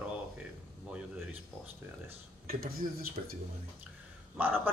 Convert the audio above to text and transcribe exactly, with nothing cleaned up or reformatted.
Però che voglio delle risposte adesso. Che partita ti aspetti domani? Ma una